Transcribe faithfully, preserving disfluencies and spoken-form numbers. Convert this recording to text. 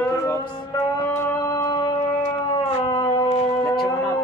واپس۔ ییٚتہِ چھِ وَنان۔